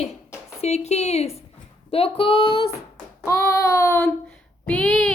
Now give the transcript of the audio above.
8, 9, 10, 1.